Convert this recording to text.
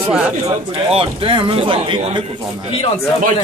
Oh damn, there's like 8 pickles on that. Pete on 7.